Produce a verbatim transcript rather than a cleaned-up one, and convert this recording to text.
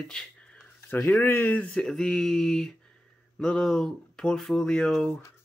So here is the little portfolio.